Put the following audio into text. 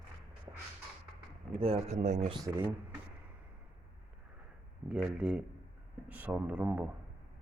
Bir de yakından göstereyim. Geldiği son durum bu.